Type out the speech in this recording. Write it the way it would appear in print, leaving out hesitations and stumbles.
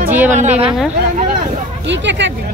ये मंडी में है। ये क्या कर?